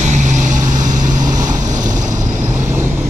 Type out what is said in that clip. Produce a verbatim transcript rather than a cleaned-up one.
(no speech)